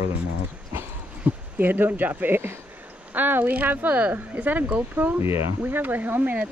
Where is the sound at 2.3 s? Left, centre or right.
Right.